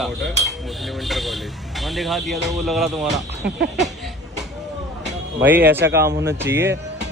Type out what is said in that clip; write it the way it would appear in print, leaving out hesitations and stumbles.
मुस्लिम inter college मैंने दिखा दिया था, वो लग रहा तुम्हारा। भाई ऐसा काम होना चाहिए।